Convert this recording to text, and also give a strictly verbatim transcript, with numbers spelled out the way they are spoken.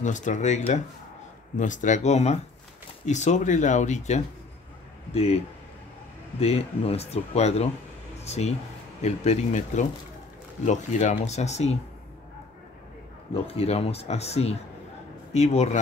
Nuestra regla, nuestra goma, y sobre la orilla de, de nuestro cuadro, ¿sí? El perímetro lo giramos así, lo giramos así y borramos.